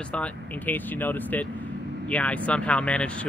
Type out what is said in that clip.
Just thought, in case you noticed it, yeah, I somehow managed to